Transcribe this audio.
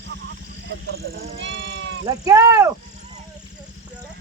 लक्यो.